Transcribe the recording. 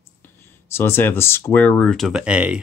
So let's say I have the square root of a.